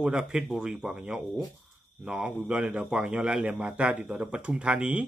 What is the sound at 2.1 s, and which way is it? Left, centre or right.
Speech, centre.